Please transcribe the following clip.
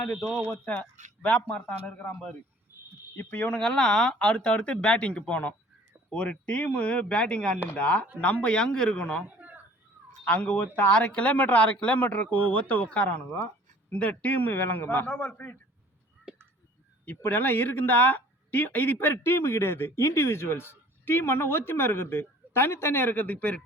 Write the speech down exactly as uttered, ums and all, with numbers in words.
தோ ஒருத்தன் வேப் மரத்தான இருக்கிறான் பாரு. இப்போ இவனுங்கெல்லாம் அடுத்து அடுத்து பேட்டிங்க்கு போகணும். ஒரு டீமு பேட்டிங் ஆடிருந்தா நம்ம எங்கே இருக்கணும்? அங்கே ஒருத்த அரை கிலோமீட்டர் அரை கிலோமீட்டருக்கு ஒருத்த உட்காரானுங்க. இந்த டீமு விளங்குமா? இப்படியெல்லாம் இருக்குந்தா டீம், இது பேர் டீமு கிடையாது, இண்டிவிஜுவல்ஸ். டீம் அண்ணா ஒத்துமையாக இருக்கிறது, தனித்தனியாக இருக்கிறதுக்கு பேர்.